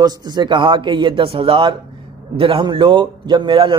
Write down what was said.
दोस्त से कहा कि ये 10,000 दिरहम लो, जब मेरा।